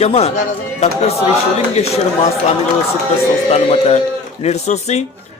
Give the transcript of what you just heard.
Doctor Shri Shivalingeshwara ಮಹಾಸ್ವಾಮಿಗಳು ಸಿದ್ಧ ಸಂಸ್ಥಾನ ಮಠ ನಿಡಸೋಸಿ.